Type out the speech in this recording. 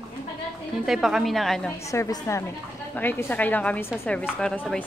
Hintay pa kami ng ano, service namin. Makikisakay lang kami sa service para sabay.